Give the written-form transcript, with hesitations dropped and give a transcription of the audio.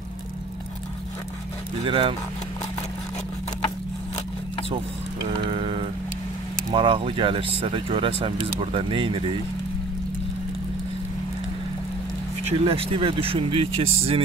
Bilirəm, çox maraqlı gəlir sizə də, görəsən biz burada nə edirik? Fikirləşdik və düşündük ki, sizin